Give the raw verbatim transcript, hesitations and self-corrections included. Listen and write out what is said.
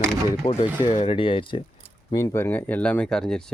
நமக்கு இது போட்டு வச்சு ரெடி ஆயிடுச்சு. மீன் பாருங்கள், எல்லாமே கரைஞ்சிருச்சு.